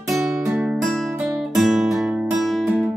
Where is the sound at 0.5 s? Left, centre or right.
Centre.